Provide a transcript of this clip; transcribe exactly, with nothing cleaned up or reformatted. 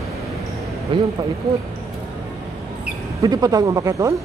Ayun, paikot. Pwede pa tayong umakyat doon?